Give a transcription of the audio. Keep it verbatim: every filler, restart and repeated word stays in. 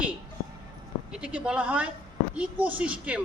এটাকে বলা হয় ইকোসিস্টেম।